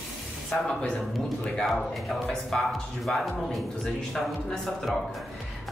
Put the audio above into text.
Sabe uma coisa muito legal? É que ela faz parte de vários momentos. A gente tá muito nessa troca.